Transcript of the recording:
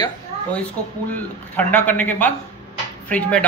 तो इसको कूल ठंडा करने के बाद फ्रिज में।